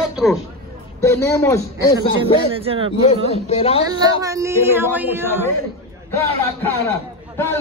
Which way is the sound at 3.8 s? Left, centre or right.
Centre.